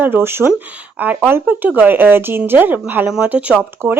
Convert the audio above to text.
রসুন আর অল্প একটু জিঞ্জার ভালো মতো চপড করে।